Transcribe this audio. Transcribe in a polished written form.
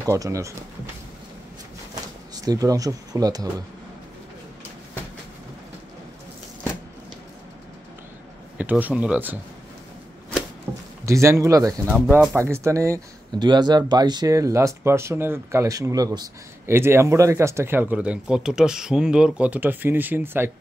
কটনের স্লিপের অংশ ফুলাতে হবে। এটাও সুন্দর আছে। ডিজাইনগুলো দেখেন, আমরা পাকিস্তানি 2022-এর লাস্ট ভার্সনের কালেকশনগুলো করছি। এই যে এমব্রয়ডারি কাজটা খেয়াল করে দেখেন কতটা সুন্দর, কতটা ফিনিশিং সাইড।